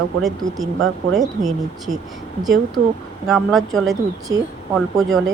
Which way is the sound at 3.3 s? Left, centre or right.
Centre.